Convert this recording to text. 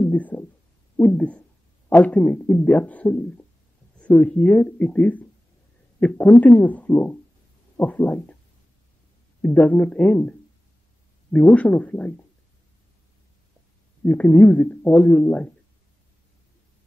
The self, with this ultimate, with the absolute. So here it is a continuous flow of light. It does not end. The ocean of light. You can use it all your life.